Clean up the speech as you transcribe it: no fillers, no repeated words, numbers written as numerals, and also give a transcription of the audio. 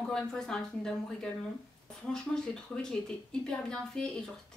Encore une fois, c'est un film d'amour également. Franchement, je l'ai trouvé qu'il était hyper bien fait et genre c'était